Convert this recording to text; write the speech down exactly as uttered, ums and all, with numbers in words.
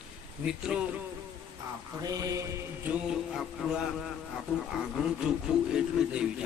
મિત્રો, આપણે જો આપણા આપણું આંગણું ચોખ્ખું એટલું જ નહીં.